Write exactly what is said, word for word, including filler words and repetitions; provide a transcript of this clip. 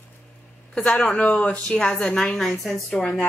'Cause I don't know if she has a ninety-nine cent store in that.